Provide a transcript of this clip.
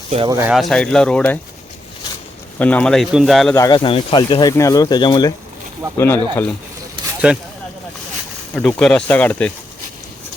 तो ह्या बघा, ह्या साईडला रोड आहे, पण आम्हाला इथून जायला जागाच नाही. आम्ही खालच्या साईडने आलो, त्याच्यामुळे इथून आलो खालून. चल, डुक्कर रस्ता काढते.